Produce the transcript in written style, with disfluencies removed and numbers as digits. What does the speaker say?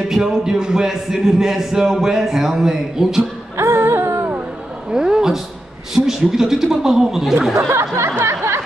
필요해 쓰는 SOS. Help me. 저 아니, 승우 씨 여기다 띠띠빵빵 한 번만 넣어줘봐.